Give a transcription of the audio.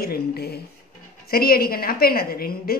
2. சரியாடி கண்ணு? அப்போ என்னது? 2.